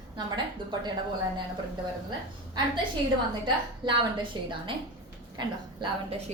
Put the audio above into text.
നമ്മുടെ ദുപ്പട്ടയുടെ പോലെ തന്നെയാണ് പ്രിന്റ് വരുന്നത്. അടുത്ത ഷെയ്ഡ് വന്നിട്ട് ലാവൻഡർ ഷെയ്ഡാണ്. കണ്ടോ, ലാവൻഡർ.